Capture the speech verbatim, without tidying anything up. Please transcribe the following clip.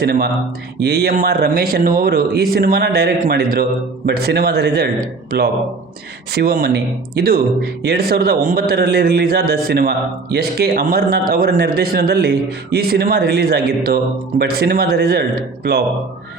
Cinema. A M R Ramesh ಅನ್ನುವರು ಈ ಸಿನಿಮಾನ direct ಮಾಡಿದರು. ಬಟ್ ಸಿನಿಮಾದ ರಿಸಲ್ಟ್ ಫ್ಲಾಪ್. ಶಿವಮಣಿ ಇದು ಎರಡು ಸಾವಿರದ ಒಂಬತ್ತರಲ್ಲಿ ರಿಲೀಸ್ ಆದ cinema. S K amaranth ಅವರ ನಿರ್ದೇಶನದಲ್ಲಿ ಈ ಸಿನಿಮಾ ರಿಲೀಸ್ ಆಗಿತ್ತು. ಬಟ್ ಸಿನಿಮಾದ ರಿಸಲ್ಟ್ ಫ್ಲಾಪ್.